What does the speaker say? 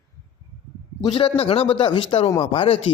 ગુજરાતના ઘણા બધા વિસ્તારોમાં ભારેથી